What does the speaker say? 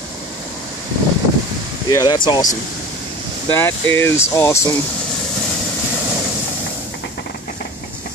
Yeah, that's awesome. That is awesome.